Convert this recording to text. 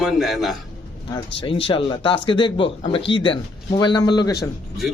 নেয় না। আচ্ছা, ইনশাল্লাহ। তা আজকে দেখবো আমরা কি দেন। Mobile number, location.